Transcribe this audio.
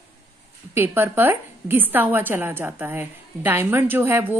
Paper पर घिसता हुआ चला जाता है। डायमंड जो है वो